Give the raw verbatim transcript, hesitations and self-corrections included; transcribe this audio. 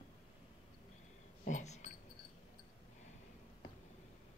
ऐसे।